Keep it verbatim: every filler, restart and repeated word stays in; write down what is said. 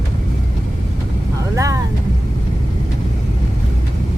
Maulan.